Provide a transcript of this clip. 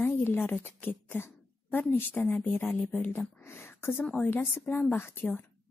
Yillar o'tib ketdi. Bir nechta nabirali bo'ldim. Qizim oilasi bilan baxtiyor.